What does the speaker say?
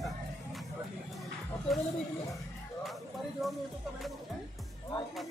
Okay, available. सुपारी जेव्हा मी येतो.